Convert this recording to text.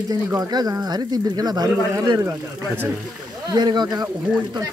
चाहिँ गएका जाँदाखेरि ती बिर्खेलाई भारी बोकेर लिएर गएका। लिएर गएका हो। यो त।